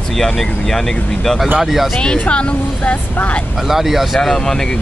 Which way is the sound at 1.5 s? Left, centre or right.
Centre.